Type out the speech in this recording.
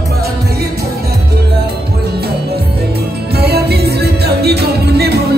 Naye kotatola oyo Nzambe asali. Maya miso etangi komone.